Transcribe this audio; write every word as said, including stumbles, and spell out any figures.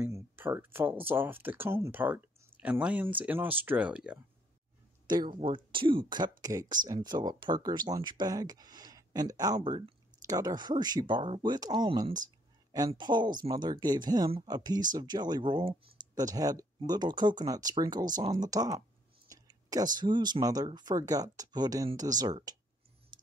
Part falls off the cone part and lands in Australia. There were two cupcakes in Philip Parker's lunch bag, and Albert got a Hershey bar with almonds, and Paul's mother gave him a piece of jelly roll that had little coconut sprinkles on the top. Guess whose mother forgot to put in dessert?